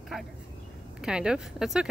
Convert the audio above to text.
Kind of. Kind of. That's okay.